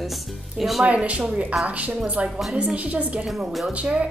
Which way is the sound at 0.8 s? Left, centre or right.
Right.